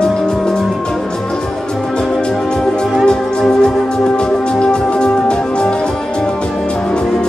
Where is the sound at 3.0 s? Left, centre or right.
Centre.